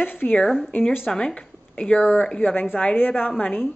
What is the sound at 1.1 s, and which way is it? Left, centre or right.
Speech, centre.